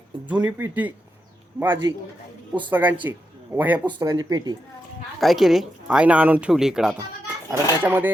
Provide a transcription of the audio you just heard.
जुनी पेटी माझी पुस्तकांची, वह्या पुस्तकांची पेटी काय केली आईनं आणून ठेवली इकडं. आता आता त्याच्यामध्ये.